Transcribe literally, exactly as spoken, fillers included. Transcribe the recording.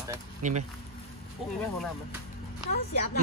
นี่ไหม นี่ไหมของน้ำไหม ถ้าเสียบ